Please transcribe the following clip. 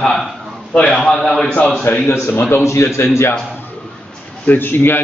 碳，二氧化碳会造成一个什么东西的增加？这应该。